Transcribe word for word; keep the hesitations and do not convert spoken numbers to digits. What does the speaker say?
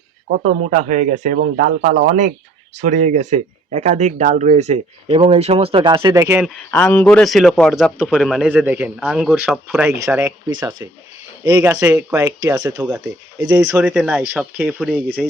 কত মোটা হয়ে গেছে এবং ডালপালা অনেক ছড়িয়ে গেছে, একাধিক ডাল রয়েছে। এবং এই সমস্ত গাছে দেখেন আঙ্গুরে ছিল পর্যাপ্ত পরিমাণে। এই যে দেখেন আঙ্গুর সব ফুরাই গেছে, আর এক পিস আছে। এই গাছে কয়েকটি আছে থোকাতে, এই যে এই ছড়িতে নাই, সব খেয়ে ফুরিয়ে গেছে।